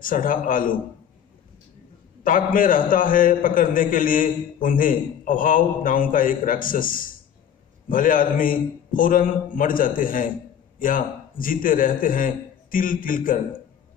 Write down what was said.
सड़ा आलू। ताक में रहता है पकड़ने के लिए उन्हें अभाव नाम का एक राक्षस। भले आदमी फौरन मर जाते हैं या जीते रहते हैं तिल तिल कर।